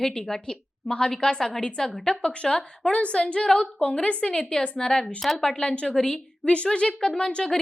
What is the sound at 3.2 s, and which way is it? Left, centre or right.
Speech, left.